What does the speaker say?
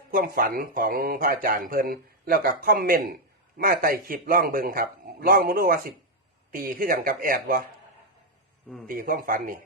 ความฝันของพระอาจารย์เพิ่นแล้วก็คอมเมนต์มาใต้คลิปลองเบิ่งครับลองมาดูว่าสิตีคือกันกับแอดบ่ ตีความฝันนี่